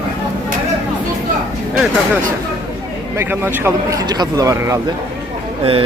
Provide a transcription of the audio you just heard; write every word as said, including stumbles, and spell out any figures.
Evet arkadaşlar. Mekandan çıkalım. İkinci katı da var herhalde. Ee,